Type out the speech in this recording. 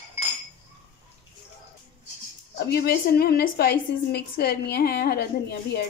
अब ये बेसन में हमने स्पाइसेस मिक्स करनी है, हरा धनिया भी ऐड।